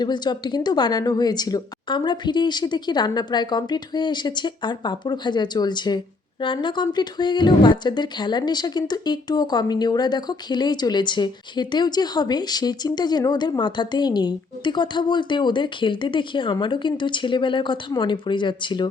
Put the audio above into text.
চপটি কিন্তু বানানো হয়েছিল। আমরা ফিরে এসে দেখি রান্না প্রায় কমপ্লিট হয়ে এসেছে আর পাঁপড় ভাজা চলছে। রান্না কমপ্লিট হয়ে গেলেও বাচ্চাদের খেলার নেশা কিন্তু একটুও কমেনি। ওরা দেখো খেলেই চলেছে। খেতেও যে হবে সেই চিন্তা যেন ওদের মাথাতেই নেই। সত্যি কথা বলতে ওদের খেলতে দেখে আমারও কিন্তু ছেলেবেলার কথা মনে পড়ে যাচ্ছিল।